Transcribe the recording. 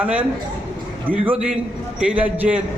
জানেন, দীর্ঘদিন এই রাজ্যের।